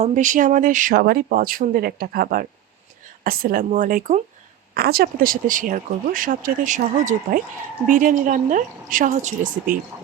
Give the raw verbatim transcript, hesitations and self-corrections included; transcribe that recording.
কম বেশি আমাদের সবারই পছন্দের একটা খাবার। আসসালামু আলাইকুম। আজ আপনাদের সাথে শেয়ার করব সবচাইতে সহজ উপায় বিরিয়ানি রান্নার সহজ রেসিপি।